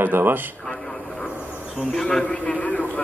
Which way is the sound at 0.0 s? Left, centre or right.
Right.